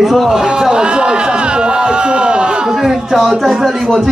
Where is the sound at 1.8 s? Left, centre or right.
Right.